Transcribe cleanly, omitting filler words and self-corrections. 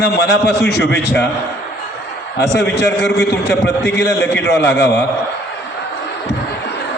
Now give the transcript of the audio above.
मनापासून शुभेच्छा. असा विचार करू की तुमच्या प्रत्येकीला लकी ड्रॉ लागावा.